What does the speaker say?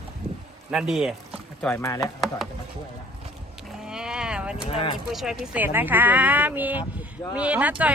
นั่นดีอาจ่อยมาแล้วอาจ่อยจะมาช่วยแล้ว แหมวันนี้เรามีผู้ช่วยพิเศษนะคะ มีน้าจอย